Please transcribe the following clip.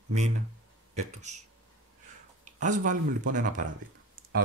Μήνα, έτος. Ας βάλουμε λοιπόν ένα παράδειγμα.